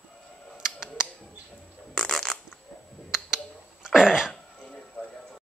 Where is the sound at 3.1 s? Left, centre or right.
Centre.